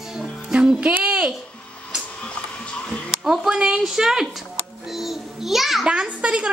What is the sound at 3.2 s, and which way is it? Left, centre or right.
A woman's voice, centre.